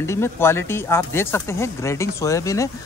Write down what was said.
मंडी में क्वालिटी आप देख सकते हैं, ग्रेडिंग सोयाबीन है।